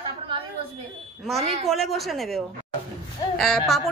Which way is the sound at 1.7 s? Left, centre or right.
Centre.